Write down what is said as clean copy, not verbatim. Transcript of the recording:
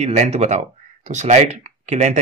Length बताओ। तो slide की लेंथ।